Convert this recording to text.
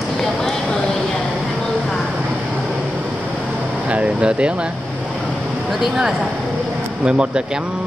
Bây giờ mới 10 giờ 20 hả? Ừ, nửa tiếng nữa. Nửa tiếng nữa là sao? 11 giờ kém.